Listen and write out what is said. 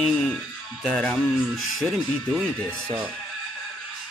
That I shouldn't be doing this. So.